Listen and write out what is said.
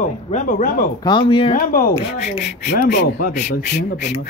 Rambo, Rambo. Come here. Rambo. Rambo, pa, te estoy diciendo, pero no.